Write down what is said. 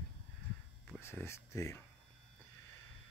Pues.